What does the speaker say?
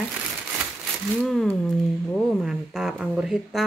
Oh mantap, anggur hitam.